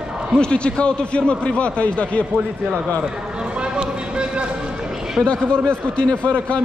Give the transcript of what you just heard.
Nu știu ce caut o firmă privată aici dacă e poliție la gară. Nu mai mă filmezi. Păi dacă vorbesc cu tine fără cameră.